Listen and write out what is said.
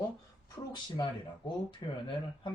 Proximal이라고 표현을 합니다.